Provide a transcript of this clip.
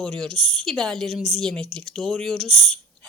Doğruyoruz. Biberlerimizi yemeklik doğruyoruz.